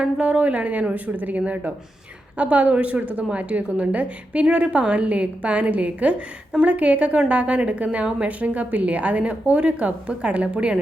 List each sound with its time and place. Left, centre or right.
0.0 s a woman's voice: right